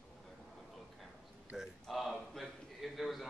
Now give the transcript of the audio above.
With both cameras. Hey. But if there was an